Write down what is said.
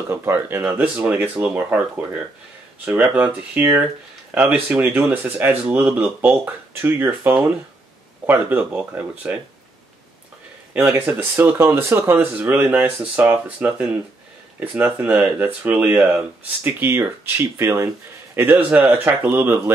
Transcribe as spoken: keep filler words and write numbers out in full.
Part. And uh, this is when it gets a little more hardcore here. So you wrap it onto here. Obviously, when you're doing this, this adds a little bit of bulk to your phone. Quite a bit of bulk, I would say. And like I said, the silicone, the silicone, this is really nice and soft. It's nothing, it's nothing that, that's really uh, sticky or cheap feeling. It does uh, attract a little bit of